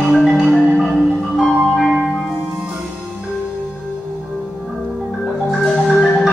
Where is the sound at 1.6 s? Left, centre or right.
Centre.